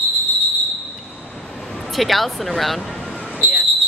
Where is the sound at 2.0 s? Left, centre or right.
Centre.